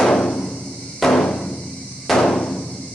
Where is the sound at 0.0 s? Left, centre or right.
Centre.